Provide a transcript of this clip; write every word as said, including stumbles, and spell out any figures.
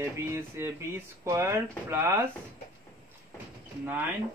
A B is A B square plus nine.